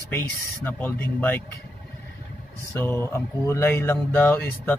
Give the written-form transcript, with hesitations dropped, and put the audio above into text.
Space na folding bike. So, ang kulay lang daw is.